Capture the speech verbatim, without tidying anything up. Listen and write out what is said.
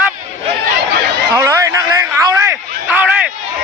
เอาเลยนักเลงเอาเลย เอาเลย